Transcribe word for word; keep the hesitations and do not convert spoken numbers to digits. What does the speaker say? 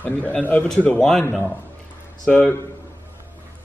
And, and over to the wine now. So.